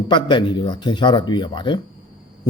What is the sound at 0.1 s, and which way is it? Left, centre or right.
A man's voice, centre.